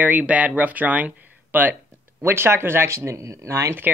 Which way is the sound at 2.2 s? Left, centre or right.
Right.